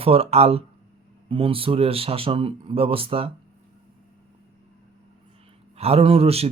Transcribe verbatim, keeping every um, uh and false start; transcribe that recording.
জাফর আল মনসুরের শাসন ব্যবস্থা, হারুনুর রশিদ।